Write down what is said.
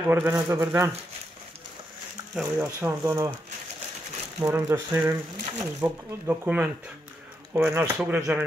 Gordana, dobar dan. Evo ja sam vam donao, moram da snimim zbog dokumenta. Ovo je naš sugrađanin.